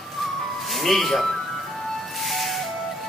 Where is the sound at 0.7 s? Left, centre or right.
Centre.